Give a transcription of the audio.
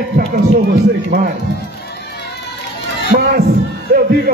Já cansou vocês demais. Mas eu digo.